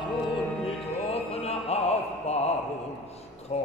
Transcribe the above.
Mit offener Aufbahrung.